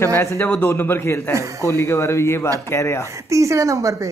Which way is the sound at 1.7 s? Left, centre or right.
Left.